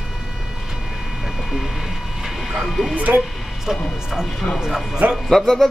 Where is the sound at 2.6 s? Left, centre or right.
Centre.